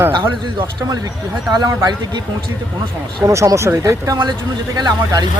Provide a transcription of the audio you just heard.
তাহলে যদি 10টা মাল বিক্রি হয় তাহলে আমার বাড়িতে গিয়ে পৌঁছে দিতে কোনো সমস্যা কোনো সমস্যা নেই, তাই তো? একটা মালের জন্য যেতে গেলে আমার গাড়ি ভাড়া।